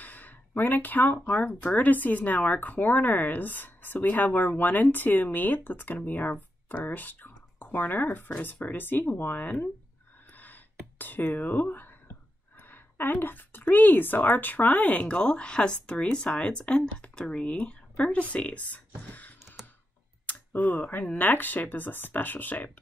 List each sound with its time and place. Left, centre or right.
0.0 s speech: left
10.3 s a sound: left
11.0 s a woman's voice: left